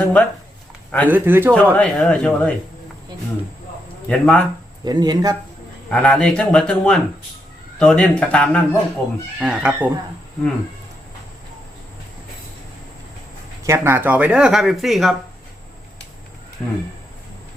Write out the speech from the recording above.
ทั้งเบิด ถือโชว์ โชว์เลยเออโชว์เลย เห็นไหม เห็นเห็นครับ อาลาเลขทั้งเบิดทั้งมวลตัวเน้นก็ตามนั่นวงกลม ครับผม แคปหน้าจอไปเด้อครับ FC ครับ อืม